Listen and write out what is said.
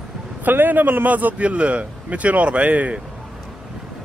خلينا من المازوت ديال 240.